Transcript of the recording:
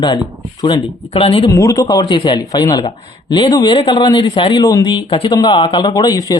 ఉండాలి. చూడండి, ఇక్కడ అనేది 3తో కవర్ చేసేయాలి ఫైనల్గా. లేదు వేరే కలర్ అనేది శారీలో ఉంది, ఖచ్చితంగా ఆ కలర్ కూడా యూస్.